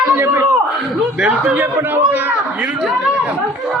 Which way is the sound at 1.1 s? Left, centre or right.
Centre.